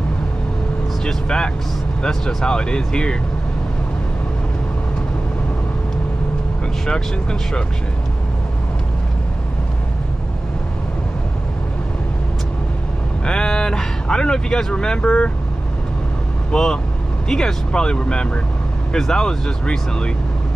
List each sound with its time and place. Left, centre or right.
1.0 s speech: centre
6.9 s speech: centre
13.2 s speech: centre
16.5 s speech: centre